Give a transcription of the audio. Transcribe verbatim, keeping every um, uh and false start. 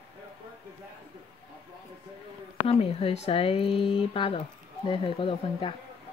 媽咪去洗巴度，你去嗰度瞓覺。